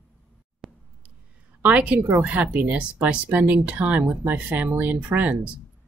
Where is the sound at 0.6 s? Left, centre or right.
Centre.